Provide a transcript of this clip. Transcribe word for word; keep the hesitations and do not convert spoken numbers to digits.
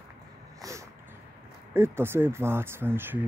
Itt a szép Vác-fennsík.